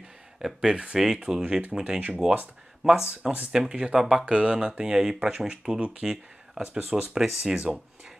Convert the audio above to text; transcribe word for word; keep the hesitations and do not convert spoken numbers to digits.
é, perfeito, do jeito que muita gente gosta, mas é um sistema que já está bacana, tem aí praticamente tudo o que as pessoas precisam.